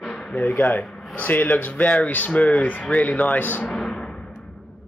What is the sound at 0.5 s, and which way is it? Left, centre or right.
Speech, left.